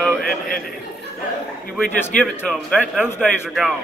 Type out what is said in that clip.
And we just give it to them. Those days are gone.